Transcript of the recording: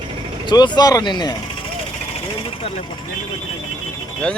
చూస్తారు నిన్నే. ఏం?